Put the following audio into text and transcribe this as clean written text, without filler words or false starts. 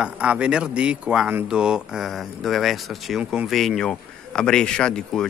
A venerdì, quando doveva esserci un convegno a Brescia, di cui ho